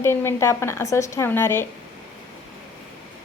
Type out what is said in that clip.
3 मिनटं आपण असंच ठेवणार आहे.